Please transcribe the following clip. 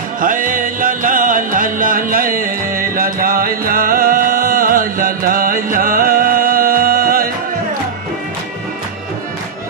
Hay la la la la la la la la la la la.